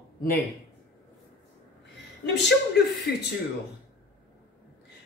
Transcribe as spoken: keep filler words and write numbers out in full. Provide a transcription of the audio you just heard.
Nez. نمشيو le futur.